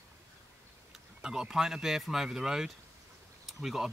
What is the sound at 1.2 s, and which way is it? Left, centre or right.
Speech, centre.